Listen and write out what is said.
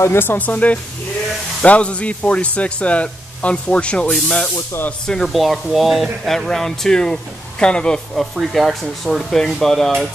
This on Sunday? Yeah. That was a Z46 that unfortunately met with a cinder block wall at round two. Kind of a freak accident sort of thing, but.